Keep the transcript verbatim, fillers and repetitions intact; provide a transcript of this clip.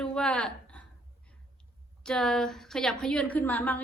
รู้ว่า จะขยับเขยื้อนขึ้นมามั่ง